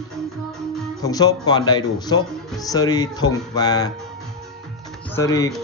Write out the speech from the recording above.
Thùng xốp còn đầy đủ xốp, series thùng và series.